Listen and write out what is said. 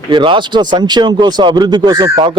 ఈ రాష్ట్ర సంక్షేమం కోసం, అభివృద్ధి కోసం.